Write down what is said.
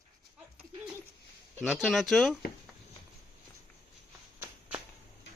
নাচো নাচো।